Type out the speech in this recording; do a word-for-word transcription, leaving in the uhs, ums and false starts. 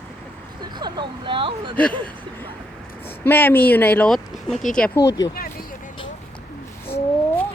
ซื้อขนมแล้วเหรอ แม่มีอยู่ในรถ เมื่อกี้แกพูดอยู่ โอ้